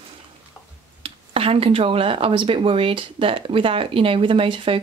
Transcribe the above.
A hand controller, I was a bit worried that without, you know, with a motor focus.